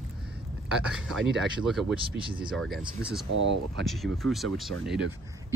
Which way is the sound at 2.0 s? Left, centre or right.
Centre.